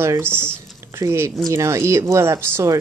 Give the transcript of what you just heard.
Create, you know, it will absorb.